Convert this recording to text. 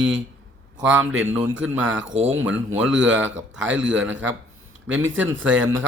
ความเด่นนูนขึ้นมาโค้งเหมือนหัวเรือกับท้ายเรือนะครับและมีเส้นแซมนะครับ